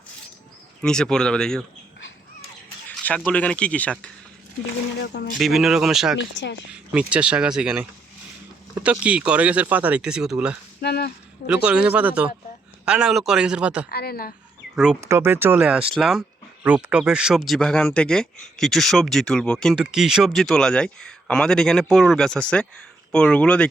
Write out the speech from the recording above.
নিচে পড়ে যাবে দেখিও। শাকগুলো এখানে কি কি শাক? বিভিন্ন রকমের। বিভিন্ন রকমের শাক। মিক্সচার। মিক্সচার শাক আছে এখানে। তো কি করে গাছের পাতা দেখতেছি কতগুলা। না না, এগুলো করে গাছের পাতা তো? আরে না, ওগুলো করে গাছের পাতা। আরে না। রুপটপে চলে আসলাম। রুপটপের সবজি বাগান থেকে কিছু সবজি তুলবো, কিন্তু কি সবজি তোলা যায়? আমাদের এখানে পরুল গাছ আছে, পরুলগুলো।